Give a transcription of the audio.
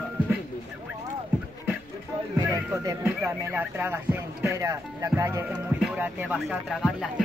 Mira, hijo de puta, me la tragas entera. La calle es muy dura, te vas a tragar la.